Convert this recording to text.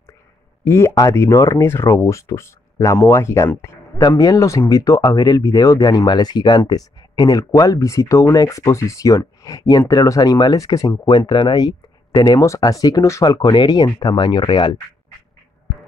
Y a Dinornis robustus, la moa gigante. También los invito a ver el video de animales gigantes, en el cual visito una exposición y entre los animales que se encuentran ahí tenemos a Cygnus falconeri en tamaño real.